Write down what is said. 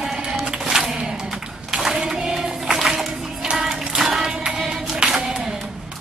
And Japan. In his hands he's got China and Japan.